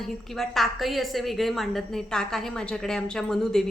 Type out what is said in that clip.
नाहीत किंवा टाकही असे वेगळे मांडत नाही. टाक आहे माझ्याकडे आमच्या मनुदेवी.